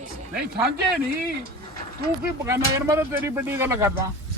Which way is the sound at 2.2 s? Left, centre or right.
Centre.